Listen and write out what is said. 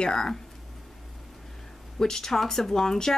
Here, which talks of longevity.